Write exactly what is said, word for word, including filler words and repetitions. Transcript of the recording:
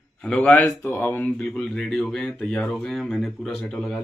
Hello guys, तो अब हम बिल्कुल रेडी हो गए हैं, तैयार हो गए हैं। मैंने पूरा सेटअप लगा।